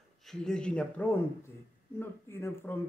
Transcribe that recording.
Ciliegine pronte no tienen fronte.